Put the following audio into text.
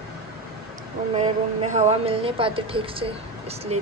और मेरे रूम में हवा मिल नहीं पाती ठीक से, इसलिए।